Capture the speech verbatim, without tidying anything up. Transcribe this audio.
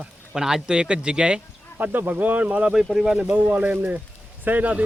પણ આજ તો એક જ જગ્યાએ. આજ તો ભગવાન માલાભાઈ પરિવારને બહુ વાલે એમને સહીનાથી.